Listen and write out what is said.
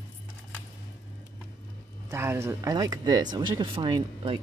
That is, I like this. I wish I could find like